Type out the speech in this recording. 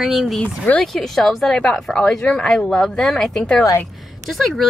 These really cute shelves that I bought for Ollie's room. I love them. I think they're like just like really